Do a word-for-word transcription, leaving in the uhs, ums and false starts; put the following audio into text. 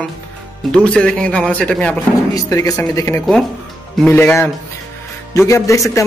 दूर से देखेंगे तो हमारा सेटअप यहाँ पर कुछ इस तरीके से हमें देखने को मिलेगा, जो कि आप देख सकते हैं।